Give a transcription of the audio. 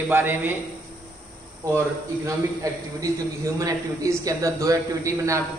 बारे में और इकोनॉमिक एक्टिविटीज, क्योंकि ह्यूमन एक्टिविटीज के अंदर दो एक्टिविटी मैंने आपको।